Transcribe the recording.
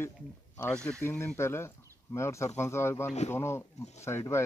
आज के 3 दिन पहले मैं और सरपंच साहिबान दोनों साइड पे आए।